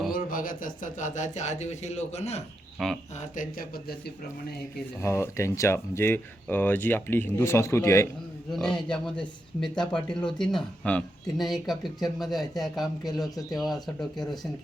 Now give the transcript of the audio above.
डोंगर भागात असतात आताचे आदिवासी लोक ना, त्यांच्या पद्धतीप्रमाणे हे केले. हा, त्यांच्या म्हणजे जी आपली हिंदू संस्कृती आहे. जुन्या ह्याच्यामध्ये स्मिता पाटील होती ना, तिने एका पिक्चरमध्ये अशा काम केलं होतं, तेव्हा असं डेकोरेशन.